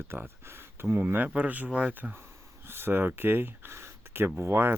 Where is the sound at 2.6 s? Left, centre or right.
Right.